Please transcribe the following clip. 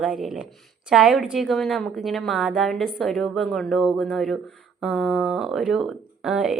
കാര്യമല്ലേ. ചായ കുടിച്ചിരിക്കുമ്പോൾ നമുക്കിങ്ങനെ മാതാവിന്റെ സ്വരൂപം കൊണ്ടുപോകുന്ന ഒരു.